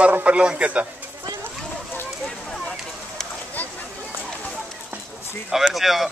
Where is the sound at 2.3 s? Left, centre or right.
Centre.